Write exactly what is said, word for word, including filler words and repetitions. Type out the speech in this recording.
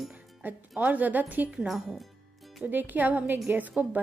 और ज़्यादा थिक ना हो। तो देखिए अब हमने गैस को बंद।